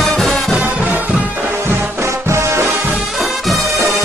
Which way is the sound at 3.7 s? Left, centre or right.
Left.